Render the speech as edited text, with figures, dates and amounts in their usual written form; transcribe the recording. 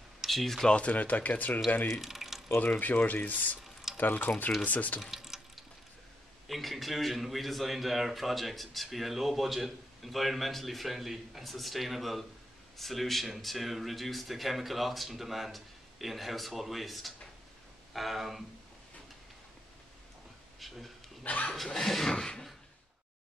cheesecloth in it that gets rid of any other impurities that'll come through the system. In conclusion, we designed our project to be a low budget, environmentally friendly and sustainable solution to reduce the chemical oxygen demand in household waste. Should I?